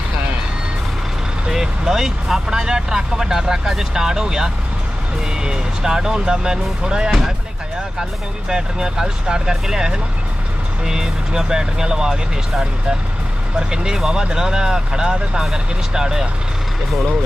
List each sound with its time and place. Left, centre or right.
1.5 s speech: centre
8.5 s speech: right